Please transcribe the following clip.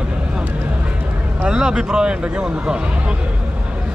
നല്ല അഭിപ്രായം ഉണ്ടെങ്കിൽ വന്ന് കാണാം.